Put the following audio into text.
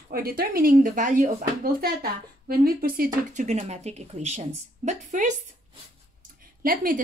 or determining the value of angle theta when we proceed to trigonometric equations. But first, let me